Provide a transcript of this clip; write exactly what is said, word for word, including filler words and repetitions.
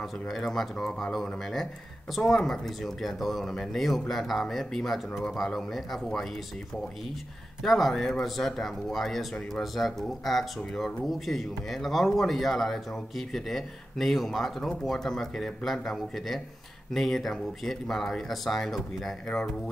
ဆိုပြီးတော့အဲ့တော့မှကျွန်တော်ကဘာလုပ်ရမလဲအစောက mechanism ကိုပြန်သုံးရုံနဲ့ name ကို blank ထားမယ်ပြီးမှကျွန်တော်တို့ကဘာလုပ်မလဲ for each for each ရလာတဲ့ result တန်ဖိုး res ဆိုရင် result ကို x ဆိုပြီးတော့ row ဖြစ်ယူမယ်။၎င်း row ကနေရလာတဲ့ကျွန်တော် key ဖြစ်တဲ့ name ကိုမှကျွန်တော်ပေါ်သတ်မှတ်ခဲ့တဲ့ blank တန်ဖိုးဖြစ်တဲ့ name ရဲ့တန်ဖိုးဖြစ်ဒီမှာလာပြီး assign လုပ်ပေးလိုက်။အဲ့တော့ row.